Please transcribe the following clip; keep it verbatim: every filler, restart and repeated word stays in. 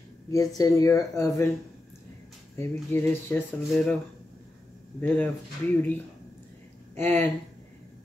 Gets in your oven. Maybe get us just a little bit of beauty. And